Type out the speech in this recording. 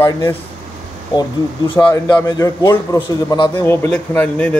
Whiteness. और दूसरा India में जो है कोल्ड प्रोसेस बनाते हैं वो ब्लैक फिनाइल नहीं।